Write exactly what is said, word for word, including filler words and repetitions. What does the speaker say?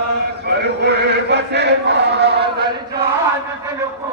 بر غربت مادر جان دل.